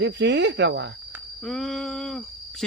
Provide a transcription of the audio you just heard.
14 แล้วว่า